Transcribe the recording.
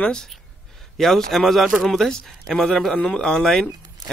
یہِ حظ اوس ایمیزان پٮ۪ٹھ اوٚنمُت اَسہِ، ایمیزان پٮ۪ٹھ اَننومُت آن لاین۔